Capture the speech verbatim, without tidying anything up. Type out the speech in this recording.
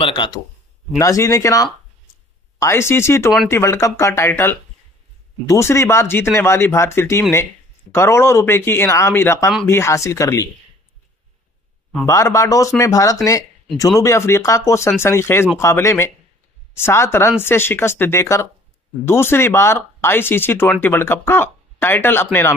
वबरकातुहू। नाज़रीन किराम, आई सी सी twenty world cup का टाइटल दूसरी बार जीतने वाली भारतीय टीम ने करोड़ों रुपए की इनामी रकम भी हासिल कर ली। बारबाडोस में भारत ने जनूबी अफ्रीका को सनसनीखेज मुकाबले में सात रन से शिकस्त देकर दूसरी बार आई सी सी twenty world cup का टाइटल अपने नाम।